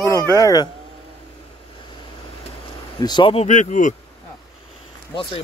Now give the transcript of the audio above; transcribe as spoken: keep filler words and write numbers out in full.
Não pega? E só pro bico. Ah, mostra aí.